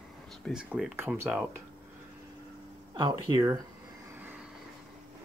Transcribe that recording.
So basically it comes out here.